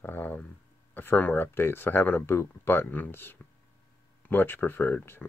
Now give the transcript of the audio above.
a firmware update. So having a boot button's much preferred to me.